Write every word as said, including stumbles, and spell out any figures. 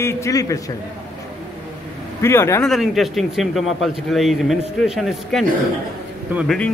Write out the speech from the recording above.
Chilly patient. Period. Another interesting symptom of Pulsatilla is menstruation is scanty. তোমার bleeding.